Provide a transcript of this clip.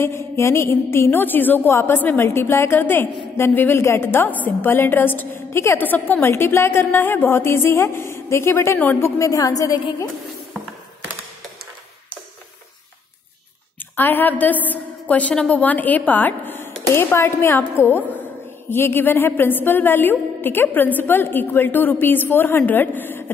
यानी इन तीनों चीजों को आपस में मल्टीप्लाई कर दें, then we will get the simple interest. ठीक है, तो सबको मल्टीप्लाई करना है, बहुत इजी है। देखिए बेटे नोटबुक में ध्यान से देखेंगे। I have this question number 1 A part. A part में आपको ये गिवन है प्रिंसिपल वैल्यू, ठीक है, principal equal to ₹400।